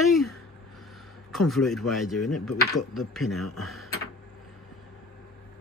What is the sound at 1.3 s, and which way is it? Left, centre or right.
Speech, centre.